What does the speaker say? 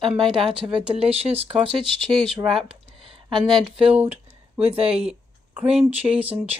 Are made out of a delicious cottage cheese wrap and then filled with a cream cheese and